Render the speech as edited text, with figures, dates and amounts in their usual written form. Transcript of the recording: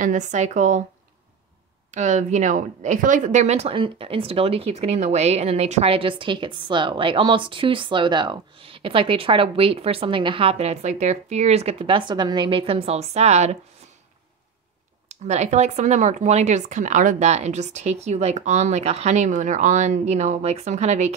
And the cycle of, you know, I feel like their mental instability keeps getting in the way, and then they try to just take it slow, like almost too slow though. It's like they try to wait for something to happen. It's like their fears get the best of them and they make themselves sad. But I feel like some of them are wanting to just come out of that and just take you like on like a honeymoon or on, you know, like some kind of vacation.